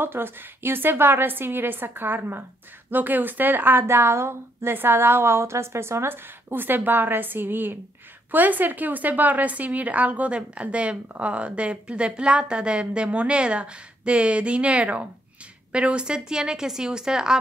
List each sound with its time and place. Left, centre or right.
0.0 s a woman's voice: right
3.8 s a woman's voice: right; by 17.4 s centre